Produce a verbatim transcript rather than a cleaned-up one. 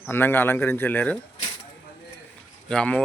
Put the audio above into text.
అందంగా అలంకరించి వెళ్ళారు. ఇక అమ్మవారి.